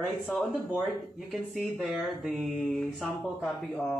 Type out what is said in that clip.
Right, so on the board, you can see there the sample copy of